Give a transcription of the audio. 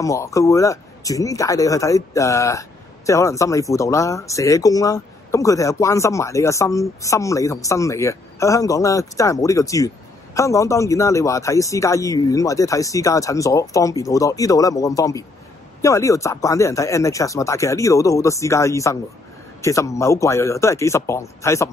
喎，佢會咧轉介你去睇即係可能心理輔導啦、社工啦，咁佢哋又關心埋你嘅心理同生理嘅。喺香港咧真係冇呢個資源。香港當然啦，你話睇私家醫院或者睇私家診所方便好多，呢度咧冇咁方便，因為呢度習慣啲人睇 NHS 嘛，但係其實呢度都好多私家醫生喎，其實唔係好貴嘅，都係幾十磅睇15。